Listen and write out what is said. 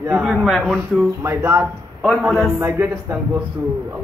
Including my own too. My dad. All mothers. And then my greatest thank goes to.